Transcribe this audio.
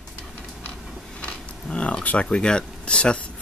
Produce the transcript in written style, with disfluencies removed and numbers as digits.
Looks like we got Seth